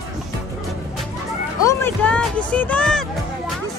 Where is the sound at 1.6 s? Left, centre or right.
Centre.